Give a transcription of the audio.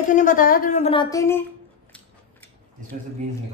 क्यों नहीं बताया फिर मैं बनाती ही नहीं। इसमें से बीन्स।